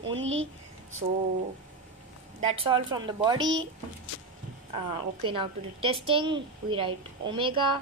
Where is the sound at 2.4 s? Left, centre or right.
Centre.